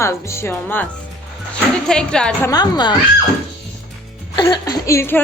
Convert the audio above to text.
Bir şey olmaz. Şimdi tekrar, tamam mı? İlk.